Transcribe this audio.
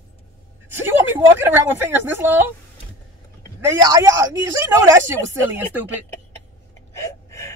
So you want me walking around with fingers this long? Yeah, she know that shit was silly and stupid.